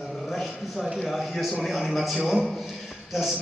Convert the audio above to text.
Rechten Seite, ja, hier so eine Animation, dass